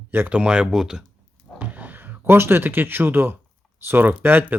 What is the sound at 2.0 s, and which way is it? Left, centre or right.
Speech, right.